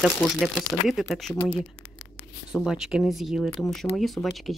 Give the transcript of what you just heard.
Також де посадити, так, щоб мої собачки не з'їли, тому що мої собачки.